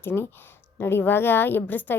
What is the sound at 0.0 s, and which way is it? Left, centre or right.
A woman's voice, left.